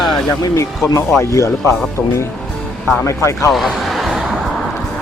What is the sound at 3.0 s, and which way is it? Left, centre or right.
Speech, left.